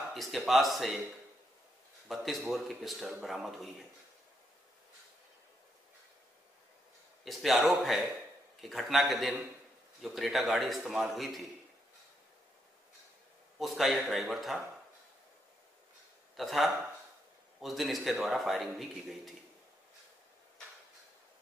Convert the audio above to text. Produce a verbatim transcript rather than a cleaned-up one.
इसके पास से एक बत्तीस बोर की पिस्टल बरामद हुई है। इस पे आरोप है कि घटना के दिन जो क्रेटा गाड़ी इस्तेमाल हुई थी उसका यह ड्राइवर था तथा उस दिन इसके द्वारा फायरिंग भी की गई थी।